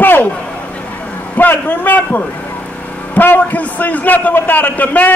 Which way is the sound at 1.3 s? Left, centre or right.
Left.